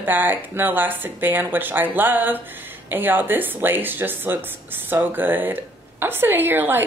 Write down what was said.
Back, an elastic band, which I love. And y'all, this lace just looks so good. I'm sitting here like,